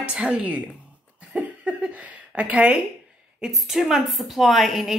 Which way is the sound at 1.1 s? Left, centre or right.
Centre.